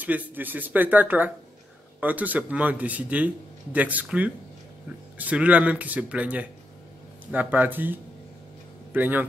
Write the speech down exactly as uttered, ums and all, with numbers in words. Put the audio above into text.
De ce spectacle-là ont tout simplement décidé d'exclure celui-là même qui se plaignait, la partie plaignante.